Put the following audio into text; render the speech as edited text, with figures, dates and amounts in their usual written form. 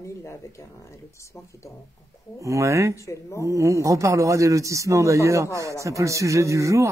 Là, avec un lotissement qui est en cours actuellement. On reparlera des lotissements d'ailleurs, voilà, c'est un peu le sujet du jour.